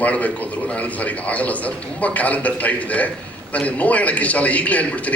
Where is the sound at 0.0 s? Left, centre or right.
Left.